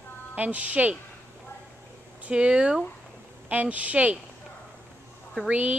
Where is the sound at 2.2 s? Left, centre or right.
Right.